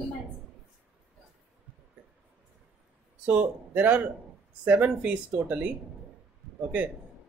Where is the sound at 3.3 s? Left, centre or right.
Right.